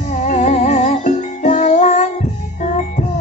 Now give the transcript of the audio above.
Walang.